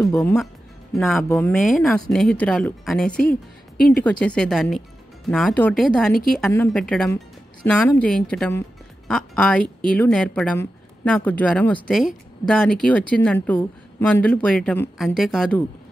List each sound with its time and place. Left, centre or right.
0.0 s a woman's voice: centre
6.1 s a woman's voice: left
6.4 s a woman's voice: centre